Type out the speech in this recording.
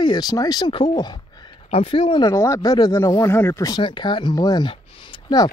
You, it's nice and cool. I'm feeling it a lot better than a 100% cotton blend. Now, of